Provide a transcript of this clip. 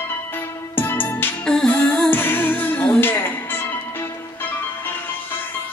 On that.